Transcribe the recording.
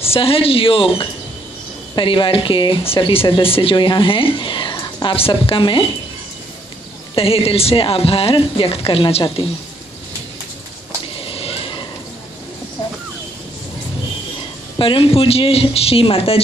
सहज योग परिवार के सभी सदस्य जो यहाँ हैं, आप सबका मैं तहे दिल से आभार व्यक्त करना चाहती हूँ। परम पूज्य श्री माता।